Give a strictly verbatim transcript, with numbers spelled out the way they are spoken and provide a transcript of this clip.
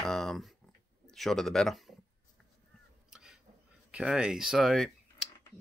Um, shorter the better. Okay, so.